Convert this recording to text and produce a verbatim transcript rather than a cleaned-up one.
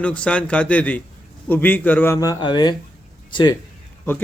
નુકસાન ખાતેથી ઊભી કરવામાં આવે છે. ઓકે.